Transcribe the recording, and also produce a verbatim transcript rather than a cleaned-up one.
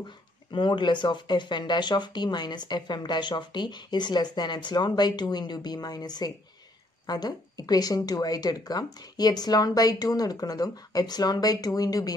Modulus of f n dash of t minus f m dash of t is less than epsilon by two into b minus a. അത് equation two ആയിട്ട് എടുക്കുക. ഈ epsilon by two എന്ന് എടുക്കുന്നതും epsilon by two into b.